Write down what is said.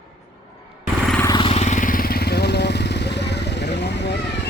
এটা হলো 13 নম্বর।